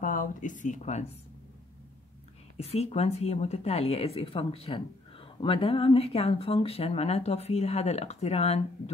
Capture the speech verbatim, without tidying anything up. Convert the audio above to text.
About a sequence. A sequence هي متتالية، is a function، وما دام عم نحكي عن function معناته في هذا الاقتران.